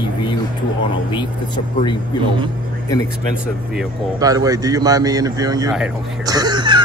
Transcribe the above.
EV to on a Leaf. That's a pretty, you know, inexpensive vehicle. By the way, do you mind me interviewing you? I don't care.